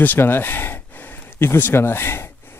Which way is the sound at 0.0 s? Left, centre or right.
Left.